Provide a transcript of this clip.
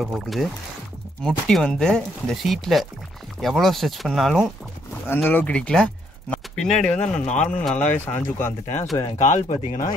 போகுது. முட்டி வந்து இந்த சீட்டில் எவ்வளோ ஸ்ட்ரெச் பண்ணாலும் அந்தளவுக்கு இடிக்கல. பின்னாடி வந்து நான் நார்மலாக நல்லாவே சாஞ்சு உட்காந்துட்டேன். ஸோ என் கால் பார்த்தீங்கன்னா